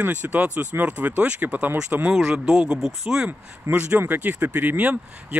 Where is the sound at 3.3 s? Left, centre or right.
Right.